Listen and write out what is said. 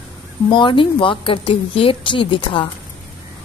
Morning walk करते हुए tree दिखा।